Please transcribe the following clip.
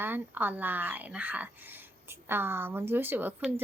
ด้านออนไลน์นะคะ มันรู้สึกว่าคุณ